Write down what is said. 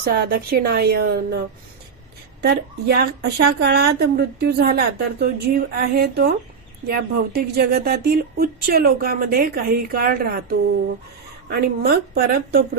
दक्षिणायन. तर या अशा काळात मृत्यू झाला तर तो जीव आहे तो या भौतिक जगतातील उच्च लोकामध्ये काही काळ राहतो आणि मग परत तो.